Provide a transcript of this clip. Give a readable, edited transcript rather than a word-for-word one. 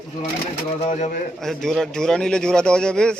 জোড়া নিলে জোড়া দেওয়া যাবে। আচ্ছা, জোড়া জোড়া নিলে জোড়া দেওয়া যাবে।